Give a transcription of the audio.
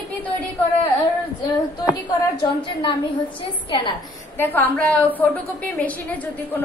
তৈরি করার যন্ত্রের নামই হচ্ছে স্ক্যানার। দেখো, আমরা ফটোকপি মেশিনে যদি কোনো